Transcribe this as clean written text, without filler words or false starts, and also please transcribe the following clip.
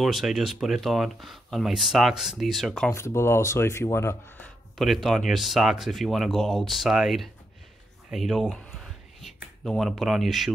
So I just put it on my socks. These are comfortable also if you want to put it on your socks, if you want to go outside and you don't want to put on your shoes.